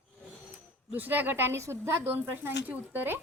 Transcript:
दुसऱ्या गटाने सुद्धा दोन प्रश्नांची उत्तरे.